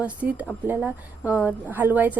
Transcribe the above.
व्यवस्थित आपल्याला हलवायचं.